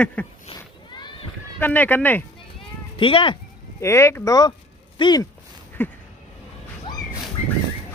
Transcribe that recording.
कन्ने कन्ने, ठीक है, 1 2 3।